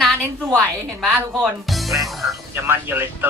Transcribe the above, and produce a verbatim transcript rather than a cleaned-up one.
นะเน้นสวยเห็นไหมทุกคน แม่ค่ะยามันเยเลสเต